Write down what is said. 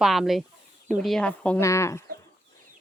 ฟาร์มเลย ดูดีค่ะ ของนา